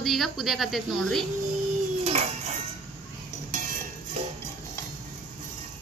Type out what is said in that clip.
ಈಗ ಕುದಿಯಕತ್ತೈತಿ ನೋಡ್ರಿ.